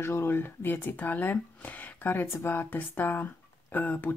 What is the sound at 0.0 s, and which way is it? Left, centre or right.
Speech, left.